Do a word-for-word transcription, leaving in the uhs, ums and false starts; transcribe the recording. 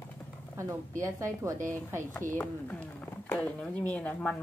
ขนมเปี๊ยะไส้ถั่วแดงไข่เค็ม อืมแต่เดี๋ยวนี้มันจะมีนะมัน